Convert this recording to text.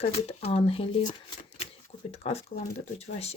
Від ангелів. Яку підказку вам дадуть ваші